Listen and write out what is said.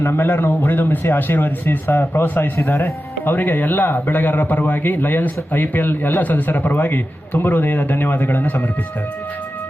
ನಮ್ಮೆಲ್ಲರನ್ನು ಹುರಿದುಂಬಿಸಿ, ಆಶೀರ್ವದಿಸಿ, ಪ್ರೋತ್ಸಾಹಿಸಿದ್ದಾರೆ. ಅವರಿಗೆ ಎಲ್ಲ ಬೆಳೆಗಾರರ ಪರವಾಗಿ, ಲಯನ್ಸ್ IPL ಎಲ್ಲ ಸದಸ್ಯರ ಪರವಾಗಿ ತುಂಬ ಹೃದಯದ ಧನ್ಯವಾದಗಳನ್ನು ಸಮರ್ಪಿಸ್ತಾರೆ.